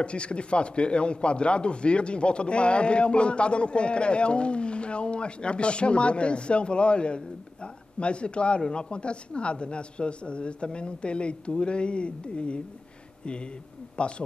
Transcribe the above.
Artística de fato, porque é um quadrado verde em volta de uma árvore plantada no concreto. É absurdo, para chamar a atenção, falar, olha, mas é claro, não acontece nada, né? As pessoas às vezes também não têm leitura e passou.